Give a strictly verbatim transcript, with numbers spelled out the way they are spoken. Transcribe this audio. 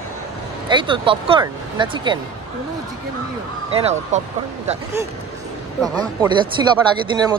এই তো পপকর্ন না চিকেন? কোনো চিকেন হলেও। এ নাও পপকর্ন। বাবা, পড়ে যাচ্ছিল আবার আগের দিনের মতো।